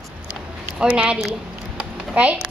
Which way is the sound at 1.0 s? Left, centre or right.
Centre.